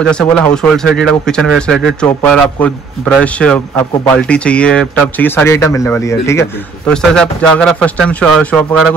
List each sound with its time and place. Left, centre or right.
0.1 s a man's voice: centre